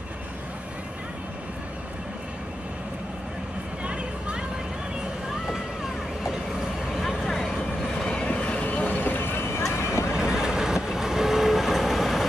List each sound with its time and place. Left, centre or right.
3.8 s a sound: right
8.0 s vehicle: centre
8.3 s vehicle: left
10.1 s train: centre